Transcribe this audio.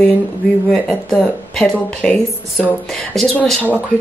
When we were at the pedal place, so I just want to shower quick.